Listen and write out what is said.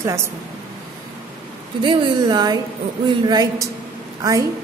Class 1. Today we will write I.